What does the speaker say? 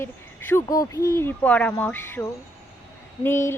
সুগভীর পরামর্শ। নীল।